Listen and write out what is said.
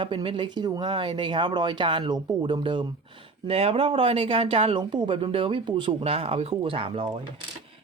เป็นเม็ดเล็กที่ดูง่ายนะครับ รอยจานหลวงปู่เดิมๆนะครับร่องรอยในการจานหลวงปู่แบบเดิมๆพี่ปู่สุกนะเอาไปคู่300